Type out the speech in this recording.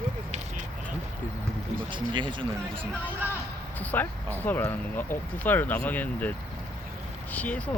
이거 중계해주는 무슨 풋살? 어. 풋살 안 한 건가? 어, 풋살 나가겠는데 시에서.